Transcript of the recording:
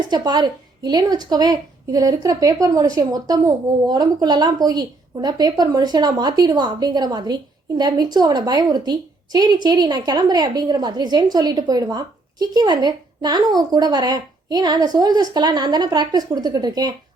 பாரு, இல்லைன்னு வச்சுக்கோவே இதில் இருக்கிற பேப்பர் மனுஷன் மொத்தமும் உன் உடம்புக்குள்ளெல்லாம் போய் உன்னை பேப்பர் மனுஷனாக மாற்றிடுவான் அப்படிங்கிற மாதிரி இந்த மிட்சு அவனை பயமுறுத்தி சரி சரி நான் கிளம்புறேன் அப்படிங்கிற மாதிரி ஜென் சொல்லிட்டு போயிடுவான். கிக்கி வந்து நானும் உன் கூட வரேன், ஏன்னா அந்த சோல்ஜர்ஸ்க்கெல்லாம் நான் தானே ப்ராக்டிஸ் கொடுத்துக்கிட்டு இருக்கேன்,